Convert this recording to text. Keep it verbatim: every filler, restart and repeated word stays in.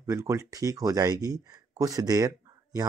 बिल्कुल ठीक हो जाएगी। कुछ देर यहाँ।